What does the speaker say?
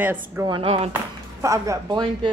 Mess going on. I've got blankets.